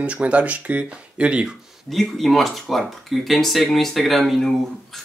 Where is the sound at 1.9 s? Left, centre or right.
Centre.